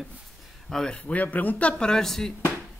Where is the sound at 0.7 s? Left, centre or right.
Centre.